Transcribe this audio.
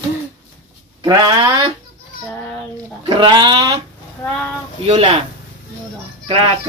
Kra. Kra. Kra. Yula. Kra.